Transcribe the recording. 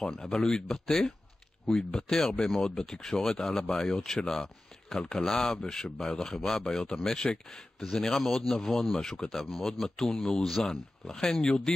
נכון, אבל הוא התבטא הרבה מאוד בתקשורת על הבעיות של הכלכלה ובעיות החברה, בעיות המשק, וזה נראה מאוד נבון מה שהוא כתב, מאוד מתון, מאוזן. לכן יודעים.